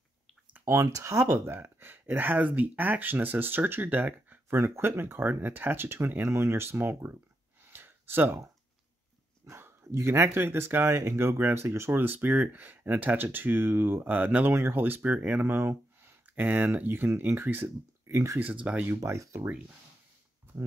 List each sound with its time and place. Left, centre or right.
0.7 s speech: right
7.6 s a sound: right
9.5 s speech: right
11.6 s speech: right
11.9 s speech: right
18.4 s speech: centre
19.0 s speech: right